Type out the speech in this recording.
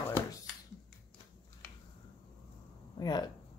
We got